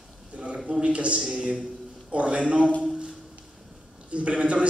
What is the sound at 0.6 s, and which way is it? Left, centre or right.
A man's voice, right.